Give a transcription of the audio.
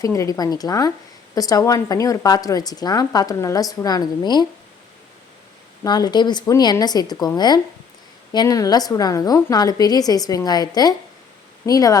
Ready பண்ணிக்கலாம். இப்போ stove on பண்ணி ஒரு பாத்திரம் வச்சுக்கலாம். பாத்திரம் நல்லா சூடானதுமே 4 டேபிள் ஸ்பூன் எண்ணெய் சேர்த்துக்கோங்க. எண்ணெய் நல்லா சூடானதும் 4 பெரிய சைஸ் வெங்காயத்தை நீல.